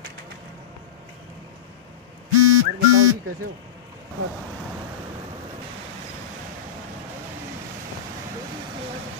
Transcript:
और बताओ जी कैसे हो?